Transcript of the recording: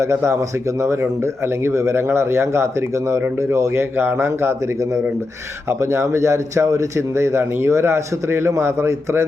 താമസിക്കുന്നവരുണ്ട്, അല്ലെങ്കിൽ വിവരങ്ങൾ അറിയാൻ കാത്തിരിക്കുന്നവരുണ്ട്, രോഗിയെ കാണാൻ കാത്തിരിക്കുന്നവരുണ്ട്. അപ്പോൾ ഞാൻ വിചാരിച്ച ഒരു ചിന്ത ഇതാണ്, ഈ ഒരു ആശുപത്രിയിൽ മാത്രം ഇത്രയും.